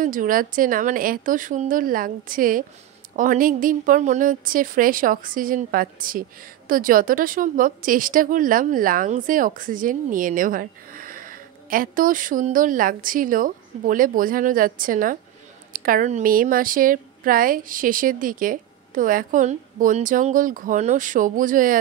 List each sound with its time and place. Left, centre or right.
0.0 s a woman's voice: right